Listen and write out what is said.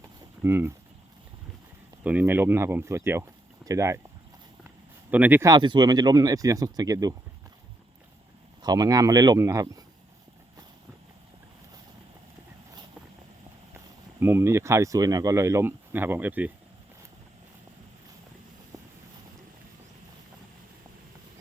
ตัวนี้ไม่ล้มนะครับผมถั่วเจียวใช้ได้ ตัวไหนที่ข้าวสวยๆมันจะล้ม FC สังเกตดู เขามันงามมันเลยล้มนะครับ มุมนี้จะข้าวสวยนะก็เลยล้มนะครับผม FC